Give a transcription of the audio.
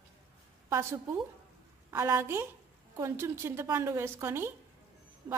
పసుపు, అలాగే కొంచెం చింతపండు వేసుకొని.